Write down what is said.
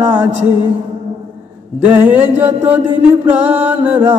আছে, দেহে যতদিন প্রাণ।